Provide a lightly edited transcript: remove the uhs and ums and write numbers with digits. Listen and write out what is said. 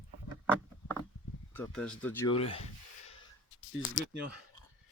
To też do dziury. I zbytnio.